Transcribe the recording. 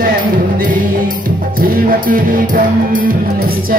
ఉంది, జీవ కిరీటం నిశ్చయ.